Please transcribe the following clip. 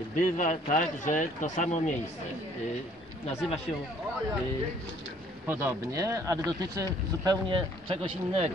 Bywa tak, że to samo miejsce nazywa się podobnie, ale dotyczy zupełnie czegoś innego.